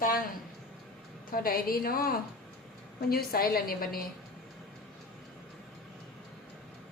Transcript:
ตั้ง เท่าใดดีเนาะ มันอยู่ไสล่ะนี่บัดนี้